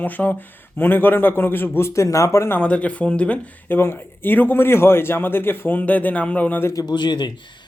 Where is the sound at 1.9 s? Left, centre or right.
Left.